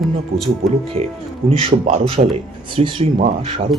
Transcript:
পুজো উপলক্ষে 1912 সালে শ্রী শ্রী মা।